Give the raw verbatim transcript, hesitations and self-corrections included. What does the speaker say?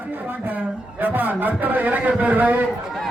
ஏப்பா, நற்கடை இளைஞர் பேரவை.